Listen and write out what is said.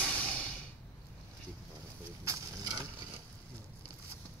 Schick war das.